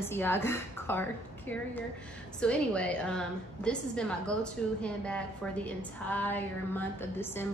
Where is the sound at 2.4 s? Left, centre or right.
Centre.